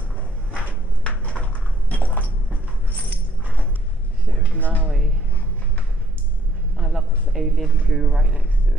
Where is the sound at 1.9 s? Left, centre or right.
Left.